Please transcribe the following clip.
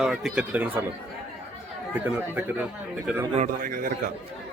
Ticket എടുക്കുന്ന സ്ഥലം. Ticket എടുക്കുന്നിടത്ത് ഭയങ്കര തിരക്കാണ്.